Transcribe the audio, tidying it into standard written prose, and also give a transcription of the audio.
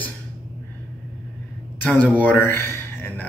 Tons of water, and